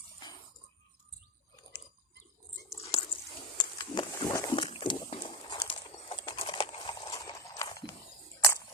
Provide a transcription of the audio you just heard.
จวดจวด